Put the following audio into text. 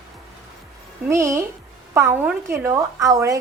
मी 0.75 kilo आवळे.